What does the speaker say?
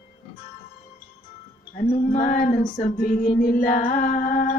Ano man ang sabihin nila.